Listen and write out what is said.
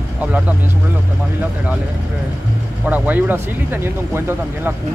Hablar también sobre los temas bilaterales entre Paraguay y Brasil y teniendo en cuenta también la cumbre.